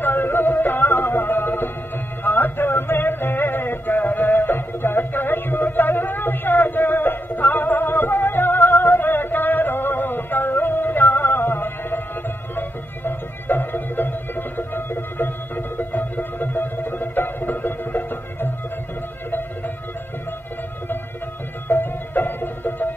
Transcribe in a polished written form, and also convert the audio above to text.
कल्याण। हाथ में लेकर चक्र सुदर्शन आओ यार करो कल्याण।